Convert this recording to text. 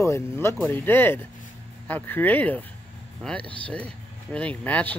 And look what he did. How creative. All right, see? Everything's matching.